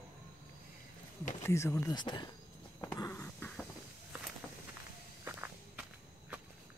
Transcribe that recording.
बहुत ही ज़बरदस्त है।